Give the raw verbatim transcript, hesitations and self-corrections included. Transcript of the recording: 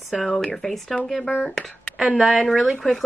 so your face don't get burnt. And then really quickly,